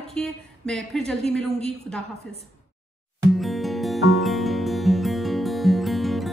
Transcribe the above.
रखिए, मैं फिर जल्दी मिलूंगी। खुदा हाफिज़।